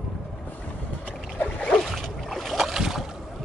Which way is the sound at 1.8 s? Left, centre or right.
Centre.